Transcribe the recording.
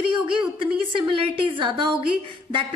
होगी उतनी सिमिलरिटी ज्यादा होगी। दैट.